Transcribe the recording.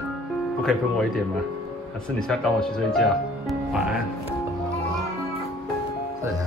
不可以分我一点吗？还是你现在赶我去睡觉？晚安。怎么了？这里。